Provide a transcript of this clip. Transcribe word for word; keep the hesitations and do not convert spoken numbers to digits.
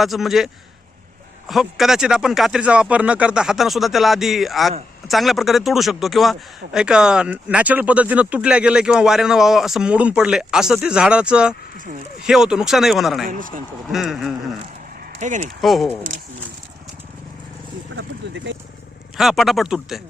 म्हणजे हो, कदाचित आपण कात्रीचा वापर न करता हाताने सुद्धा त्याला आधी आ- चांगल्या प्रकारे तोडू शकतो किंवा एक नॅचरल पद्धतीनं तुटल्या गेले किंवा वाऱ्यानं वाव असं मोडून पडले, असं ते झाडाचं हे होतं, नुकसानही होणार नाही. नुकसान थोडं. हम्म, हम्म, हम्म. आहे का नाही? हो हो हो. पटापट होते काही. हा, पटापट तुटते.